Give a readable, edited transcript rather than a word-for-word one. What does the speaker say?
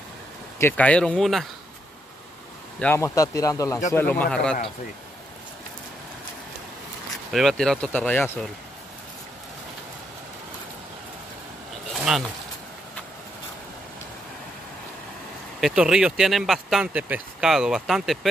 Que cayeron una. Ya vamos a estar tirando el anzuelo más a rato. Sí. Pero iba a tirar otro tarrayazo el hermano. Estos ríos tienen bastante pescado, bastante pez.